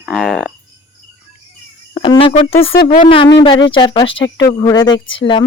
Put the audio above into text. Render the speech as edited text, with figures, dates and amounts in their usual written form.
আর রান্না করতেছে বোন, আমি বাড়ির চারপাশটা একটু ঘুরে দেখছিলাম।